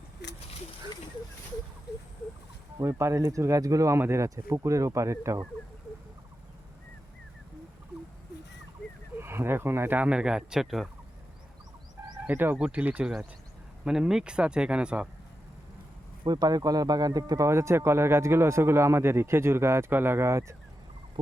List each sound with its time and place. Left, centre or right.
2.8 s speech: right
9.1 s speech: right
10.1 s speech: centre
12.2 s speech: right
13.8 s speech: centre
16.2 s speech: right